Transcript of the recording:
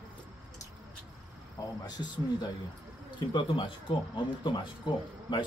맛있습니다. 이게 김밥도 맛있고 어묵도 맛있고.